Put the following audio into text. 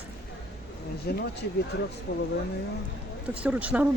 Жіночі від 3,5. То все ручна.